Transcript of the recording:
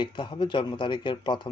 লিখতে হবে। জন্ম তারিখের প্রথম।